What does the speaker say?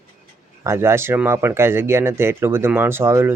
આજ આશ્રમમાં પણ કાંઈ જગ્યા નથી, એટલું બધું માણસો આવેલું.